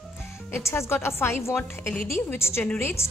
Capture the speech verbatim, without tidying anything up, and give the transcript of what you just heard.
It has got a five watt L E D which generates